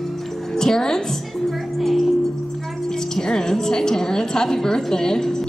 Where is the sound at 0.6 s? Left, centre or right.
Centre.